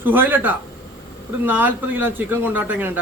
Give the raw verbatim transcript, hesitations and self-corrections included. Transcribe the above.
സുഹൈലേട്ടാ, ഒരു നാൽപ്പത് kilo chicken കൊണ്ടാട്ടം എങ്ങനെ?